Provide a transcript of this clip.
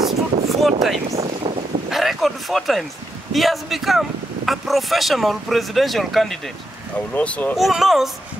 Stood four times, a record four times. He has become a professional presidential candidate. I will also Who knows?